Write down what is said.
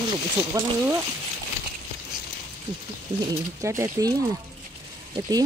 Lụng sụng quá nó ngứa. Trái bé tí nè, bé tí.